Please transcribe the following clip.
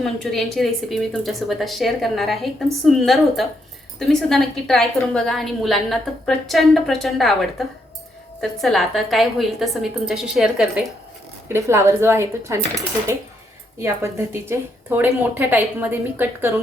मंचुरियनची recipe मी तुमच्यासोबत आज share करणार आहे. एकदम सुंदर होतं, तुम्ही सुद्धा नक्की ट्राय करून बघा आणि मुलांना तर प्रचंड प्रचंड आवडतं. तर चला आता काय होईल तसं मी तुमच्याशी शेअर करते. इकडे फ्लावर जो आहे तो छान छोटे छोटे या पद्धतीचे थोडे मोठ्या टाईपमध्ये मी कट करून.